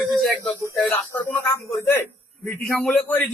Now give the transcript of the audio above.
একদম করতে রাস্তার কোনো কাম করেছে ব্রিটিশ আমলে করে।